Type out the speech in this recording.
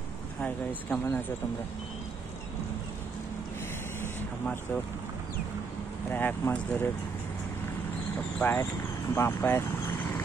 Hi guys, কেমন আছো তোমরা? আমার তো প্রায় এক মাস ধরে পায়ের বাঁ পায়ের।